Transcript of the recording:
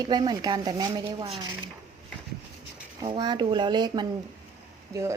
ไว้เหมือนกันแต่แม่ไม่ได้วาง เพราะว่าดูแล้วเลขมัน เยอะ